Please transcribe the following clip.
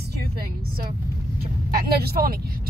Two things. So, no, just follow me.